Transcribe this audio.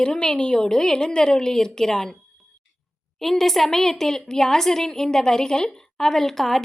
திருமேனியோடு எழுந்தருளியிருக்கிறான். இந்த சமயத்தில் வியாசரின் இந்த வரிகள் அவள் காதில்.